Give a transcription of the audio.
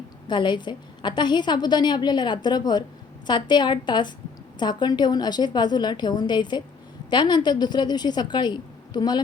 घालायचे. आता हे साबुदाणे आपल्याला रात्रभर 7 ते 8 तास झाकण ठेवून असेच बाजूला ठेवून द्यायचे. त्यानंतर दुसऱ्या दिवशी सकाळी तुम्हाला.